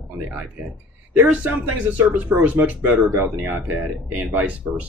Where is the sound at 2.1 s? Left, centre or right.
Centre.